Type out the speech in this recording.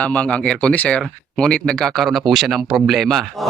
Lamang ang aircon ni sir, ngunit nagkakaroon na po siya ng problema.